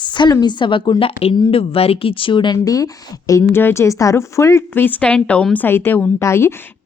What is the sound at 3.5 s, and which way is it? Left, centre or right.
A woman's voice, left.